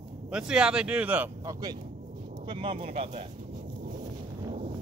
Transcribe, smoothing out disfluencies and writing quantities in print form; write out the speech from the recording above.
Let's see how they do though. I'll quit mumbling about that.